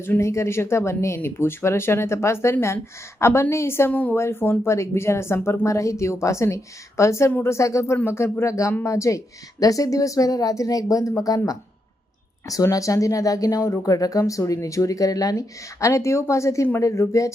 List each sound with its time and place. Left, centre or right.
0.2 s speech: left
12.7 s speech: left